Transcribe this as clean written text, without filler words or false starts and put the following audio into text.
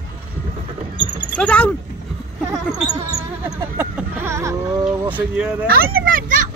Slow down! Oh, what's in here then? I want to ride that.